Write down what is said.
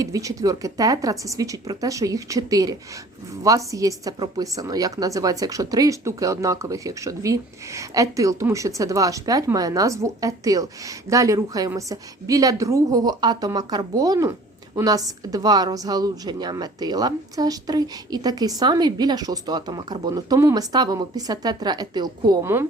Дві четвірки. Тетра — це свідчить про те, що їх чотири. У вас є це прописано, як називається, якщо три штуки однакових, якщо дві. Етил, тому що це 2H5 має назву етил. Далі рухаємося. Біля другого атома карбону у нас два розгалудження метила, це H3, і такий самий біля шостого атома карбону. Тому ми ставимо після тетраетил кому.